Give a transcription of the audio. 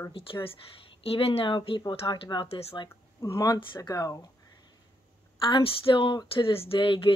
Because even though people talked about this like months ago, I'm still to this day